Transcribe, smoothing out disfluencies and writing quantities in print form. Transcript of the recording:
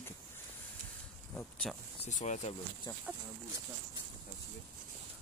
Hop, tiens, c'est sur la table. Tiens, un bout là, tiens.